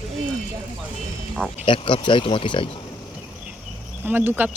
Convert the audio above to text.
এক কাপ চাই তোমাকে চাই। আমার দু কাপ।